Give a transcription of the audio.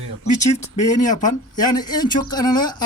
Bir çift beğeni yapan, yani en çok kanala.